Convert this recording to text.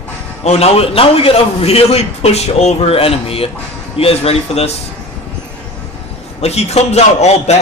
Oh, now we get a really pushover enemy. You guys ready for this? Like, he comes out all